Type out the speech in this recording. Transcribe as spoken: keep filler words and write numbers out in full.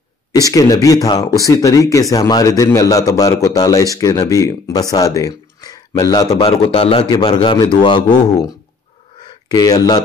इश्क नबी था, उसी तरीके से हमारे दिल में अल्लाह तबारक व तआला इश्क नबी बसा दे। मैं अल्लाह तबारक व तआला के बारगाह में दुआ गो हूँ कि अल्लाह।